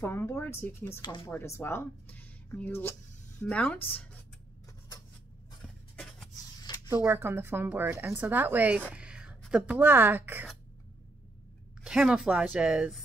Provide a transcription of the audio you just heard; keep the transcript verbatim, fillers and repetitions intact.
Foam board, so you can use foam board as well. You mount the work on the foam board, and so that way the black camouflages.